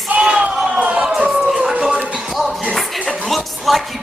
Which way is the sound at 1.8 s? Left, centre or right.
Centre.